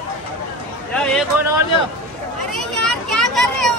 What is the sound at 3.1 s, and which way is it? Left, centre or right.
Children playing, centre.